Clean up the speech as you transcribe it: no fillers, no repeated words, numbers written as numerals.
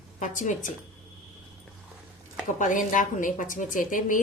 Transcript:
పచ్చిమిర్చి ఒక 15 దాకా ఉన్నాయి పచ్చిమిర్చి అయితే.